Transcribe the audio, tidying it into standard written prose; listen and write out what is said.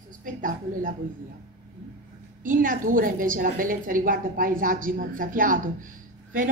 Spettacolo e la poesia. In natura invece la bellezza riguarda paesaggi mozzafiato,